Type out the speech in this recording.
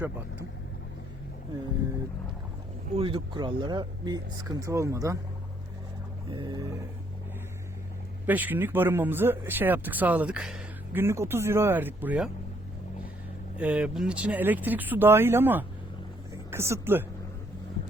Çöp attım. Uyduk kurallara, bir sıkıntı olmadan 5 günlük barınmamızı şey yaptık, sağladık. Günlük 30 euro verdik buraya. Bunun içine elektrik, su dahil ama kısıtlı.